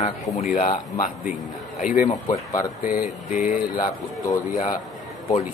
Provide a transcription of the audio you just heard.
Comunidad más digna. Ahí vemos pues parte de la custodia policial.